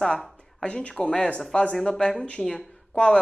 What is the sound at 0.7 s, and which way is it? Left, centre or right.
Speech, left.